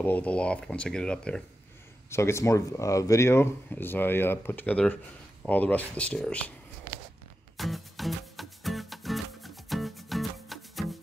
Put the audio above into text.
The loft once I get it up there. So I'll get some more video as I put together all the rest of the stairs.